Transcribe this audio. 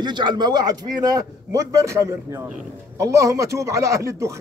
يجعل ما واحد فينا مدمن خمر. اللهم توب على أهل الدخان.